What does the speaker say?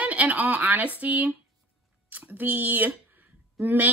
In all honesty, the main